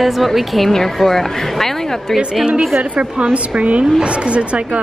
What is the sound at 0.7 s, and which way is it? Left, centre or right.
A woman's voice, centre.